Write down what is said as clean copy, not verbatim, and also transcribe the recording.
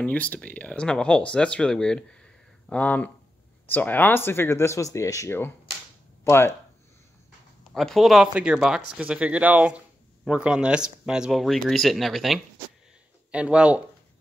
Used to be. It doesn't have a hole, so that's really weird. So I honestly figured this was the issue, but I pulled off the gearbox because I figured I'll work on this, might as well re-grease it and everything. And well,